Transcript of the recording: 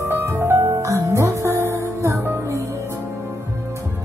I'm never lonely.